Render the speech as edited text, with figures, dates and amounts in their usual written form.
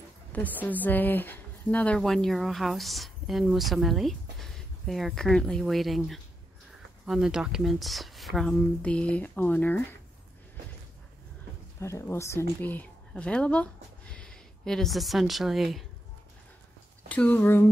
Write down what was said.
This is another €1 house in Mussomeli. They are currently waiting on the documents from the owner, but it will soon be available. It is essentially two